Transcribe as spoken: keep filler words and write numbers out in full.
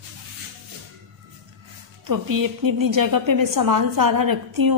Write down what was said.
तो अभी अपनी अपनी जगह पे मैं सामान सारा रखती हूँ।